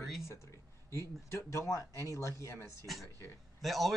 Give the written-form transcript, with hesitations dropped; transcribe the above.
Set 3. You don't want any lucky MSTs right here. They always.